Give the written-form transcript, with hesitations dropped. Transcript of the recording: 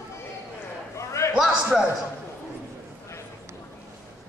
Last red.